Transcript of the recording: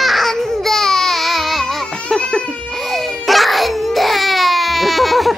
안 돼! 안 돼!